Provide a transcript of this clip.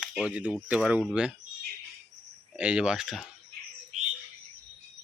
ও যদি উঠতে পারে উঠবে। এই যে বাসটা।